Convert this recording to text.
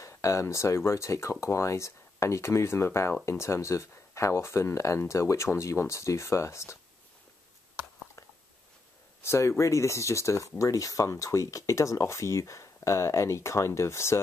So rotate clockwise, and you can move them about in terms of how often and which ones you want to do first. So really this is just a really fun tweak. It doesn't offer you any kind of